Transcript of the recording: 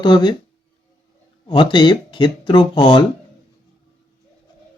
হবে? অতএব ক্ষেত্রফল।